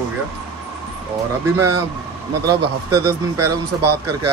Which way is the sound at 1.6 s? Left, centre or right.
Right.